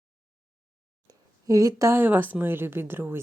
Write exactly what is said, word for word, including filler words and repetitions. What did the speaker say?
Вітаю вас, мої любі друзі!